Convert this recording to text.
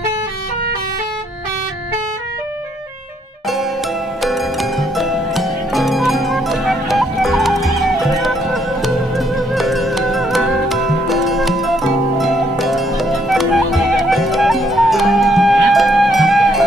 (no speech)